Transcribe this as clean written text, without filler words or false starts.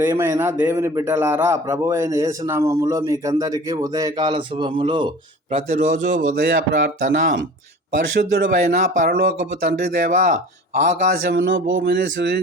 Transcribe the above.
ప్రియమైన దేవుని బిడ్డలారా, ప్రభువైన యేసునామములో మీకందరికీ ఉదయకాల శుభములు. ప్రతిరోజు ఉదయ ప్రార్థన. పరిశుద్ధుడైన పరలోకపు తండ్రి దేవా, ఆకాశమును భూమిని.